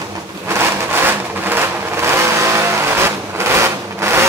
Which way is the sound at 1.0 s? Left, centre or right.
Right.